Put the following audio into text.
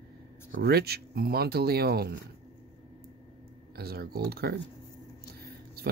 Rich Monteleone as our gold card. It's funny.